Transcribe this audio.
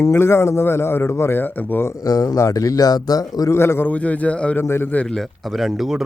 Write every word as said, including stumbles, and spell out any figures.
നിങ്ങൾ കാണുന്ന വില അവരോട് പറയാം. ഇപ്പോൾ നാട്ടിലില്ലാത്ത ഒരു വില കുറവ് ചോദിച്ചാൽ അവരെന്തായാലും തരില്ല. അപ്പോൾ രണ്ട് കൂട്ടർ.